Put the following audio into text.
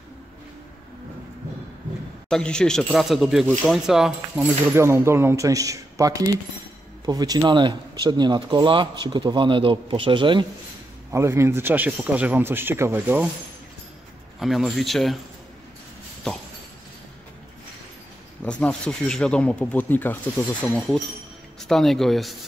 Tak dzisiejsze prace dobiegły końca. Mamy zrobioną dolną część paki, powycinane przednie nadkola, przygotowane do poszerzeń, ale w międzyczasie pokażę Wam coś ciekawego, a mianowicie to. Dla znawców już wiadomo po błotnikach, co to za samochód. Stan jego jest